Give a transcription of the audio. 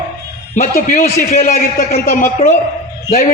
ಮತ್ತು PUC fail ಆಗಿರ್ತಕ್ಕಂಥ ಮಕ್ಕಳು ದಯವಿಟ್ಟು.